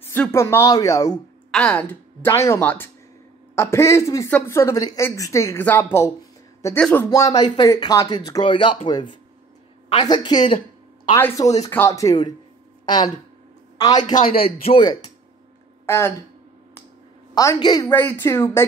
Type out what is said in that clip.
Super Mario and Dynomutt appears to be some sort of an interesting example that this was one of my favorite cartoons growing up with. As a kid, I saw this cartoon and I kind of enjoy it. And I'm getting ready to make